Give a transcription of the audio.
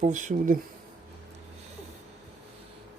Повсюди.